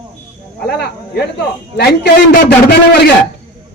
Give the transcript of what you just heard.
ಅಲ್ಲಲ್ಲ, ಹೇಳಿದ್ದು ಲಂಕೆಯಿಂದ ದಡದವರೆಗೆ.